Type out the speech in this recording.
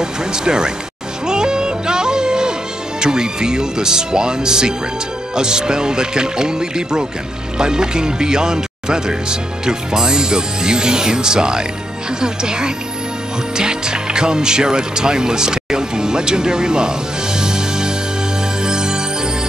Prince Derek. Slow down! To reveal the swan's secret, a spell that can only be broken by looking beyond feathers to find the beauty inside. Hello, Derek. Odette. Come share a timeless tale of legendary love.